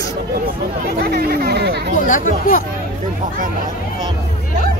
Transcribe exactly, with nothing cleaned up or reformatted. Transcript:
ពួកឡើយពួក។